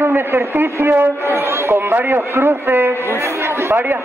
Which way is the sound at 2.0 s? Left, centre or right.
Right.